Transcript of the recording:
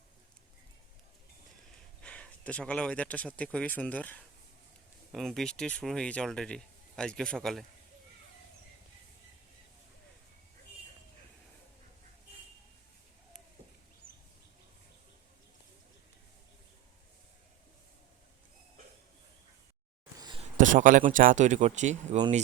তো সকালে ওয়েদারটা সত্যি খুবই সুন্দর এবং বৃষ্টি শুরু হয়ে গেছে অলরেডি আজকে সকালে। তো সকালে এখন চা তৈরি করছি এবং।